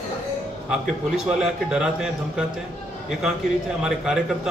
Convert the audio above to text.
आपके पुलिस वाले आके डराते हैं, धमकाते हैं, ये कहाँ की रीत है? हमारे कार्यकर्ता।